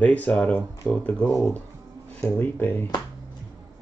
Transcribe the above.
Base auto, go with the gold. Felipe.